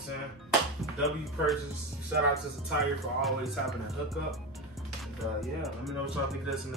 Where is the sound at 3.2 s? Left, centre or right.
Centre.